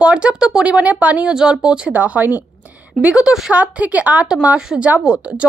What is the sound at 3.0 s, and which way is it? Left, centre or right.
A woman's voice, centre.